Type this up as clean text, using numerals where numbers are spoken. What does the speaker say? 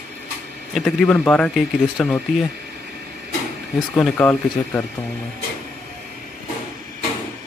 ये तकरीबन 12K की रेजिस्टेंस होती है। इसको निकाल के चेक करता हूँ मैं।